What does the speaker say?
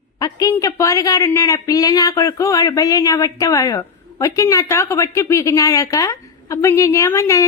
పక్కింటి పోరగాడు ఉన్నాడు, ఆ పిల్ల నా కొడుకు, వాడు భలే నా బట్టవాడు వచ్చి నా తోక బట్టి పీకినాడక. అబ్బా నేనేమన్నా?